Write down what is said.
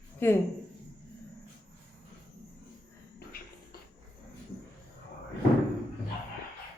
Che?